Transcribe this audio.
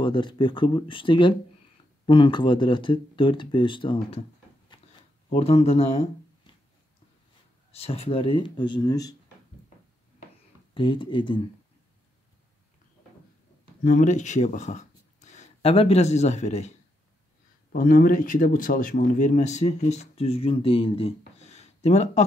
Kvadrat B kubu üstə gəl. Bunun kvadratı 4B üstə 6. Oradan da nə? Səhvləri özünüz qeyd edin. Nömrə 2-yə baxaq. Əvvəl biraz izah verək. Bax, nömrə 2-də bu çalışmanı verməsi heç düzgün deyildi. Deməli, A